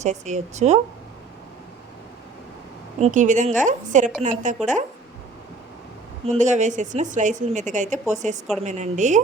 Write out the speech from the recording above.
చేసేయచ్చు. ఇంక ఈ విధంగా సిరప్నంతా కూడా ముందుగా వేసేసిన స్లైసుల మీదకి అయితే పోసేసుకోవడమేనండి.